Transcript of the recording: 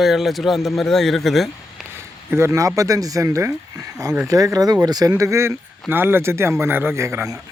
7 லட்ச ரூபா அந்த மாதிரி தான் இருக்குது. இது ஒரு 45 சென்ட்டு. அவங்க கேட்குறது ஒரு சென்ட்டுக்கு 4,50,000 ரூபா கேட்குறாங்க.